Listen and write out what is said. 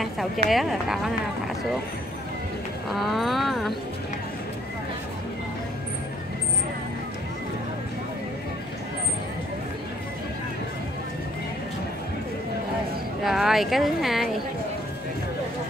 Sào tre rất là to ha, thả xuống. Rồi cái thứ hai.